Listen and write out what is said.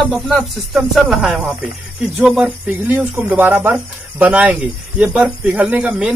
अपना सिस्टम चल रहा है वहाँ पे कि जो बर्फ पिघली है उसको हम दोबारा बर्फ बनाएंगे। ये बर्फ पिघलने का मेन।